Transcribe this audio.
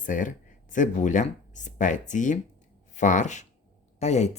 Сир, цибуля, спеції, фарш та яйце.